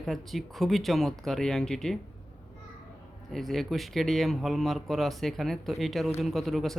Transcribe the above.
দেখাচ্ছি, খুবই চমৎকার এই আংটিটি। এই যে 21 KDM hallmark করা আছে এখানে। তো এইটার ওজন কতটুকু আছে?